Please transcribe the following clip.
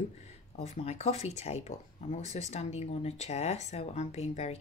of my coffee table. I'm also standing on a chair, so I'm being very